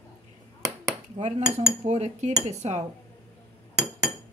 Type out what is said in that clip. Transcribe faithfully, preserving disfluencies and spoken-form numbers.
Agora, nós vamos pôr aqui, pessoal,